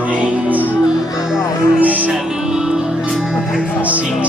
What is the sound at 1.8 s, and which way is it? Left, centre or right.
Music, right.